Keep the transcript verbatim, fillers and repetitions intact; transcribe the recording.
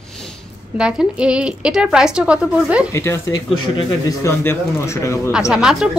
দেখেন এই এটার প্রাইসটা কত পড়বে? এটা আছে একুশশো টাকা, ডিসকাউন্ট দিয়ে পনেরোশো টাকা পড়বে। আচ্ছা, মাত্র।